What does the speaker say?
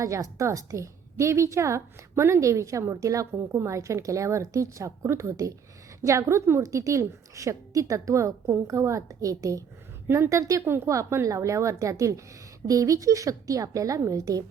जास्त असते. म्हणून देवीच्या मूर्तीला कुंकुमार्चन केल्यावर ती जागृत होते. जागृत मूर्तीतील शक्तितत्व कुंकवात येते. नंतर ते कुंकू आपण लावल्यावर त्यातील देवीची शक्ती आपल्याला मिळते.